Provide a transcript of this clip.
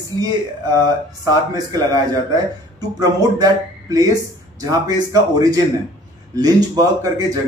इसलिए साथ में इसके लगाया जाता है to promote that place जहां पे इसका ओरिजिन है। लिंचबर्ग करके जगह।